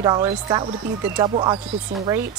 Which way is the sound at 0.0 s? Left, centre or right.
Centre.